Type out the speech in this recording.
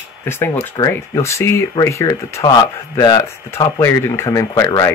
This thing looks great. You'll see right here at the top that the top layer didn't come in quite right.